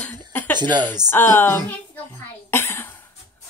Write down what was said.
She does. I have to go potty.